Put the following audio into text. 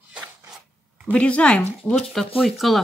Вырезаем вот такой колокольчик.